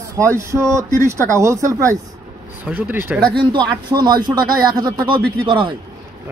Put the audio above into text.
630 টাকা wholesale price. 630 টাকা। এটা কিন্তু 800 900 টাকা, 1000 টাকাও বিক্রি করা হয়।